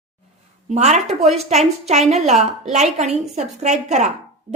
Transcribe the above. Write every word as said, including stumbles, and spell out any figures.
Maharashtra police times चॅनलला like आणि subscribe करा.